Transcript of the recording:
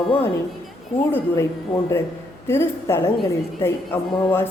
பவானி, கூடுதுறை போன்ற திருஸ்தலங்களில் தை அமாவாசை.